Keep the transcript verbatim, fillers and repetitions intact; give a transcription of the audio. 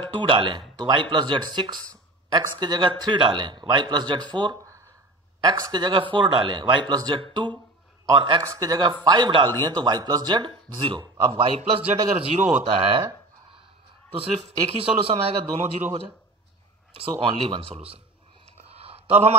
To डालें तो y plus z six, x के जगह थ्री डालें y plus z four, x के जगह फोर डालें y plus Z to और x के जगह फाइव डाल दिए तो y plus Z zero. अब y plus Z अगर जीरो होता है तो सिर्फ एक ही सॉल्यूशन आएगा, दोनों जीरो हो जाए, so only one solution. तो अब हम।